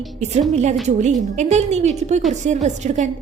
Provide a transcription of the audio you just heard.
വിശ്രമമില്ലാതെ ജോലി ചെയ്യുന്നു. എന്തായാലും നീ വീട്ടിൽ പോയി കുറച്ചു നേരം റെസ്റ്റ് എടുക്കാൻ.